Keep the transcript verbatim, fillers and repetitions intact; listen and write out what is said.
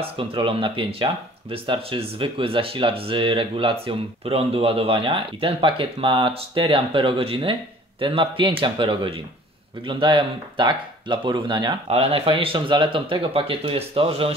Z kontrolą napięcia. Wystarczy zwykły zasilacz z regulacją prądu ładowania. I ten pakiet ma cztery amperogodziny, ten ma pięć amperogodzin. Wyglądają tak dla porównania, ale najfajniejszą zaletą tego pakietu jest to, że on